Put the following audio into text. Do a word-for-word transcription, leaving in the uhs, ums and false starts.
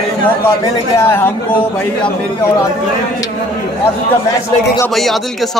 मौका मिल गया है हमको भाई। अब मेरी और आदिल आदिल का मैच लगेगा भाई आदिल के साथ।